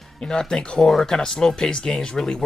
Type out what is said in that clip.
You know, I think horror, kind of slow-paced games really work.